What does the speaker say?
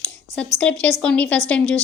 Subscribe చేసుకోండి first time చూసి.